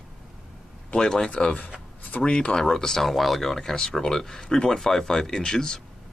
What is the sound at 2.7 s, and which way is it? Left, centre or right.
Speech, centre.